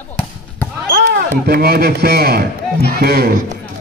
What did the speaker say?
Ito mo the shot. Good.